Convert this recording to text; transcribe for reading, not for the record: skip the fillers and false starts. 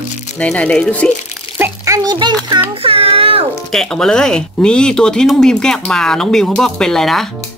ไหนไหนไหนดูสิ อันนี้เป็นค้างคาว แกะออกมาเลย นี่ตัวที่น้องบีมแกะออกมา น้องบีมเขาบอกเป็นอะไรนะ